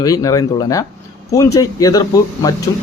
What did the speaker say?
நிறைந்துள்ளன. பூஞ்சை எதிர்ப்பு மற்றும்